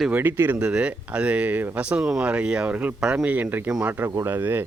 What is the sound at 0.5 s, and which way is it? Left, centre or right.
Speech, centre.